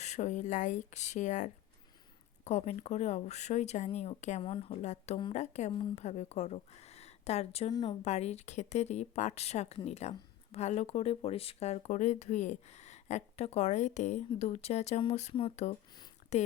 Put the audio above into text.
অবশ্যই like, share, comment করে অবশ্যই জানিও কেমন হলো আর তোমরা কেমনভাবে করো। তার জন্য বাড়ির ক্ষেতেরই পাট শাক নিলাম, ভালো করে পরিষ্কার করে ধুয়ে একটা কড়াইতে 2 চা চামচ মতো তেল।